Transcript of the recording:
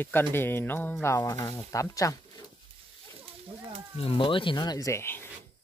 Cân thì nó vào 800. Nhưng mỡ thì nó lại rẻ.